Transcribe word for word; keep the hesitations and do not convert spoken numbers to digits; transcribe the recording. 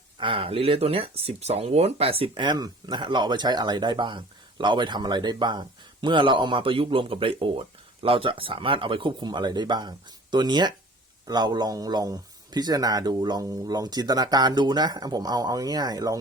อ่ารีเลย์ตัวเนี้ย สิบสอง โวลต์ แปดสิบ แอมป์นะฮะเราเอาไปใช้อะไรได้บ้าง เราเอาไปทำอะไรได้บ้าง เมื่อเราเอามาประยุกต์รวมกับไดโอด เราจะสามารถเอาไปควบคุมอะไรได้บ้าง ตัวเนี้ย เราลองลองพิจารณาดูลองลองจินตนาการดูนะ ผมเอาเอาง่ายๆลอง